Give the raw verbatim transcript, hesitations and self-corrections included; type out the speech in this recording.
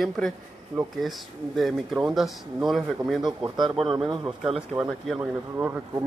Siempre lo que es de microondas no les recomiendo cortar, bueno, al menos los cables que van aquí al magnetrón no les recomiendo.